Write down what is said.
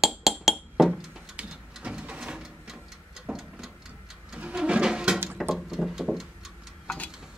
(no speech)